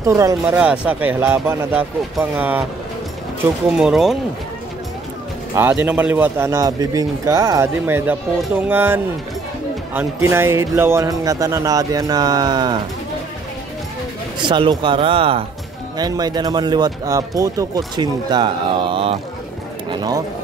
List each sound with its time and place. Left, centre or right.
0.0 s a man's voice: centre
3.7 s speech: centre
5.6 s a man's voice: centre
14.4 s a man's voice: centre